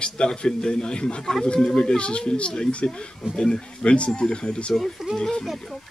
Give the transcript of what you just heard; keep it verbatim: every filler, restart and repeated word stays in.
Tag finden, nein, ich mag einfach nicht mehr, gestern war viel zu streng gewesen. Und dann wollen sie natürlich nicht so gleich fliegen.